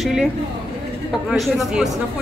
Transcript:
Решили покушать здесь.